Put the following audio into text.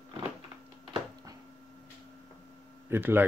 It like.